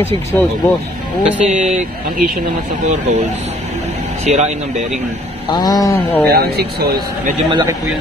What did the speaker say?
6 holes, boss. Oh. Kasi ang issue naman sa 4 holes, sirain ng bearing. Ah, okay. Kaya ang 6 holes, medyo malaki po yung